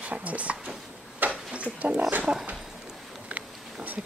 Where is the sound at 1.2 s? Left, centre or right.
Right.